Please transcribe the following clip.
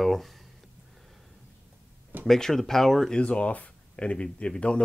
Make sure the power is off, and if you don't know